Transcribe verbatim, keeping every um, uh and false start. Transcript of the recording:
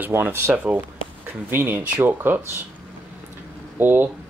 One of several convenient shortcuts, or